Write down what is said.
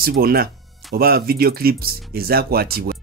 Bonna oba video clips ezakwatibwa.